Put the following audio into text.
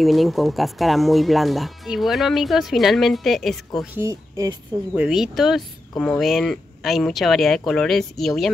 Vienen con cáscara muy blanda. Y bueno amigos, finalmente escogí estos huevitos. Como ven, hay mucha variedad de colores y obviamente